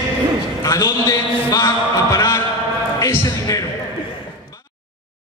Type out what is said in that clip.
¿A dónde va a parar ese dinero?